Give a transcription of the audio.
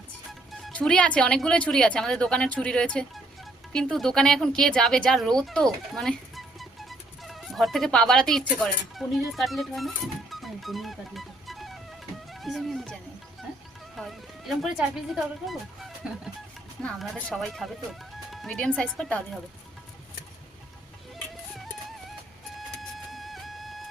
ছুরি আছে, অনেকগুলো ছুরি আছে, আমাদের দোকানের ছুরি রয়েছে, কিন্তু দোকানে এখন কে যাবে, যার রোদ তো, মানে ঘর থেকে পা বাড়াতে ইচ্ছে করে না। পনিরের কাটলেট হয় না? হ্যাঁ, পনিরের কাটলেট হয়। কি জানি, আমি জানি। হ্যাঁ, হয়। এরকম করে 4 পিস দিয়ে তরকারি করবো? না, আমাদের সবাই খাবে তো, মিডিয়াম সাইজ কর তাহলেই হবে।